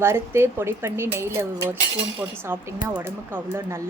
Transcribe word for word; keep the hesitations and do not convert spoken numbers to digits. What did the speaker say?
வறுத்து பொடி பண்ணி நெய்யில் ஒரு ஸ்பூன் போட்டு சாப்பிட்டிங்கன்னா உடம்புக்கு அவ்வளோ நல்ல.